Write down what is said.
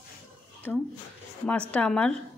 তো মাছটা আমার।